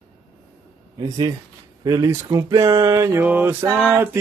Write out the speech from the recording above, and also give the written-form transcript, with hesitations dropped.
Dice, feliz cumpleaños a ti.